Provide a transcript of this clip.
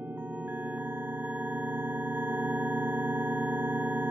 (no speech)